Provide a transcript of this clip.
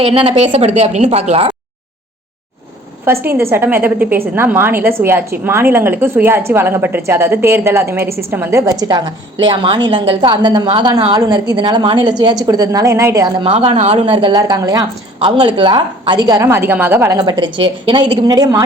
என்னென்ன பேசப்படுது அப்படின்னு பார்க்கலாம். ஃபர்ஸ்ட் இந்த சட்டம் எதை பற்றி பேசுதுன்னா மாநில சுயாட்சி. மாநிலங்களுக்கு சுயாட்சி வழங்கப்பட்டுருச்சு. அதாவது தேர்தல் அதே மாதிரி சிஸ்டம் வந்து வச்சுட்டாங்க இல்லையா? மாநிலங்களுக்கு அந்தந்த மாகாண ஆளுநருக்கு இதனால மாநில சுயாட்சி கொடுத்ததுனால என்ன ஆயிட்டு அந்த மாகாண ஆளுநர்கள்லாம் இருக்காங்க இல்லையா, அவங்களுக்கெல்லாம் அதிகாரம் அதிகமாக வழங்கப்பட்டுருச்சு. ஏன்னா இதுக்கு முன்னாடியே.